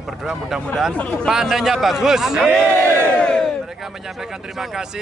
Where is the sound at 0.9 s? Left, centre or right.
Centre.